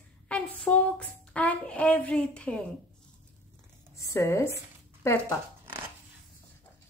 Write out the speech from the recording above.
and forks and everything, says Peppa.